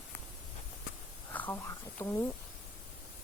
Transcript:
เขาหักไอ้ตรงนี้